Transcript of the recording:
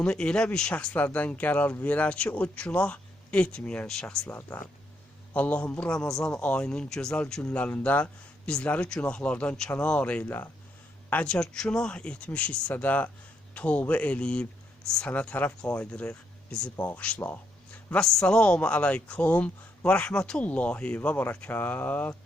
Onu elə bir şəxslərdən qərar verər ki, o günah etməyən şəxslərdən. Allahım, bu Ramazan ayının gözəl günlərində bizləri günahlardan kənar eylə. Əgər günah etmişiksə də tövbə eləyib sənə tərəf qayıdırıq, bizi bağışla. Vəssalamu əleykum və rəhmətullahi və bərəkatuhu.